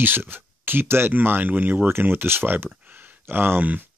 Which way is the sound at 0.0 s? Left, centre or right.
Right.